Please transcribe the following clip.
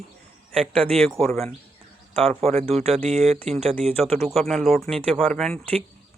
একটা দিয়ে করবেন, তারপরে দুইটা দিয়ে, তিনটা দিয়ে, যতটুকু আপনি লোড নিতে পারবেন ঠিক।